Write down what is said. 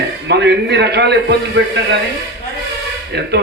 మనం ఎన్ని రకాల ఇబ్బందులు పెట్టినా కానీ ఎంతో.